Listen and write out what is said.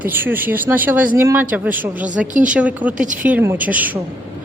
Ти чуєш, я ж почала знімати, а ви що, вже закінчили крутити фільму чи що?